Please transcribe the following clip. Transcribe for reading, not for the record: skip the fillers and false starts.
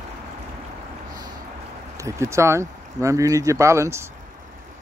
Take your time. Remember, you need your balance.